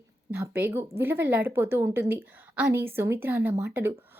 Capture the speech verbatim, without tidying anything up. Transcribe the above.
నా పేగు విలవిల్లాడిపోతూ ఉంటుంది అని సుమిత్ర అన్న మాటలు.